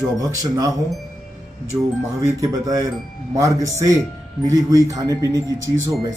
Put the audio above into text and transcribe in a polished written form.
जो अभक्ष ना हो, जो महावीर के बताए मार्ग से मिली हुई खाने पीने की चीज हो।